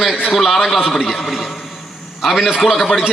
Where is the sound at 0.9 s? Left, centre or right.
Centre.